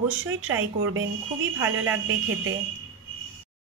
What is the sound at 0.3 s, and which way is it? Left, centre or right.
Speech, right.